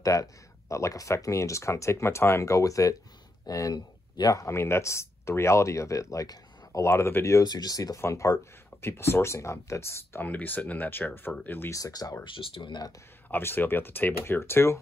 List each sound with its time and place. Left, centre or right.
0.0 s speech: left
7.4 s speech: left
8.0 s speech: left
10.2 s speech: left
11.7 s speech: left
12.4 s speech: left
13.3 s speech: left